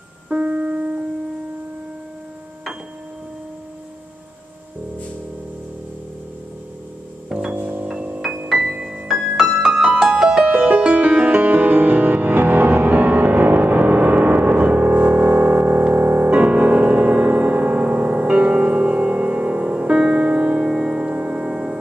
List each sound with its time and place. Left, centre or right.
0.3 s music: right
7.2 s music: centre
7.6 s music: right
8.5 s music: centre
10.5 s music: right
20.6 s music: centre